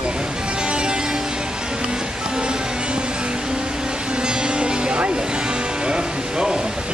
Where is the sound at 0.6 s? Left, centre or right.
Right.